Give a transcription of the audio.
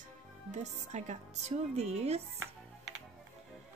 This, I got two of these.